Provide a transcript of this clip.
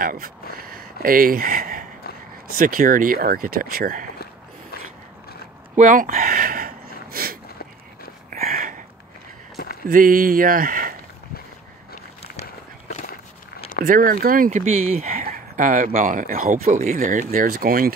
Have a security architecture? Well, there are going to be, well, hopefully there's going